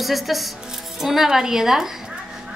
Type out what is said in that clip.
Esta es una variedad.